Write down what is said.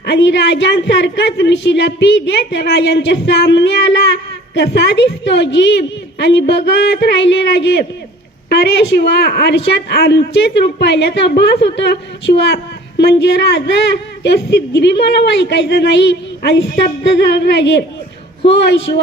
आणि राजांसारखाच मिशीला पी देत राजांच्या सामने आला. कसा दिसतो जी? आणि बघत राहिले राजे. अरे शिवा, आरशात आमचेच रूप पाहिल्याचा भास होतो शिवा. म्हणजे राज, तो सिद्धी बी मला ऐकायचा नाही. आणि स्तब्ध झाला राजे. होय शिवा.